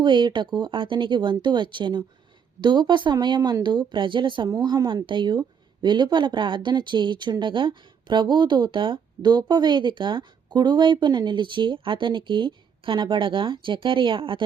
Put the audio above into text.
వేయుటకు అతనికి వంతు వచ్చెను. ధూప సమయమందు ప్రజల సమూహమంతయు వెలుపల ప్రార్థన చేయుచుండగా ప్రభువు దూత ధూపవేదిక కుడివైపున నిలిచి అతనికి కనబడగా జెకర్యా.